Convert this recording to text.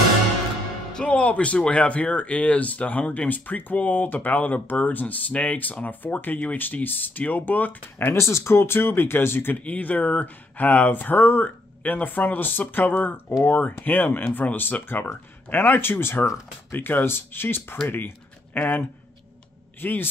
So obviously what we have here is the Hunger Games prequel, The Ballad of Birds and Snakes, on a 4K UHD steelbook. And this is cool too because you could either have her in the front of the slipcover or him in front of the slipcover. And I choose her because she's pretty and he's